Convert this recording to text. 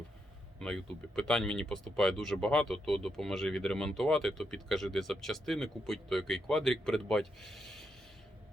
На Ютубі. Питань мені поступає дуже багато, то допоможи відремонтувати, то підкажи, де запчастини купити, то який квадрик придбати.